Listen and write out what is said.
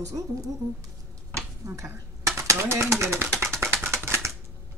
Ooh, ooh, ooh, ooh. Okay. Go ahead and get it.